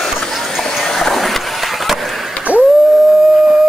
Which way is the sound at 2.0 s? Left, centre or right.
Centre.